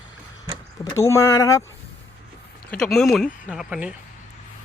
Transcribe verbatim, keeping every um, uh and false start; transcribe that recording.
เปิดประตูมานะครับ กระจกมือหมุนนะครับคันนี้